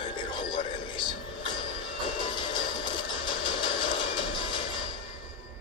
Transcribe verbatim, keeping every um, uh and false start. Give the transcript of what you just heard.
I made a whole lot of enemies.